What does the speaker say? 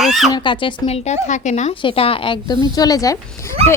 রসুনের কাঁচা স্মেলটা থাকে না, সেটা একদমই চলে যায়। তো।